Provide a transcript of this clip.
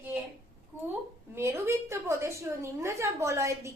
মেরুবৃত্ত প্রদেশীয় নিম্নচাপ বলয়ের দিকে।